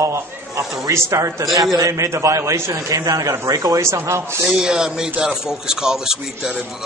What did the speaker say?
Off the restart that after they made the violation and came down and got a breakaway somehow? They made that a focus call this week that